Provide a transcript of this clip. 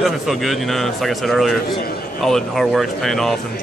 Definitely feel good, you know. It's like I said earlier, all the hard work is paying off, and